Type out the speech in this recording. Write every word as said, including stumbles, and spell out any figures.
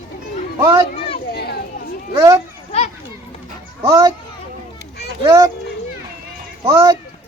Right. Left. Right. Left. Right.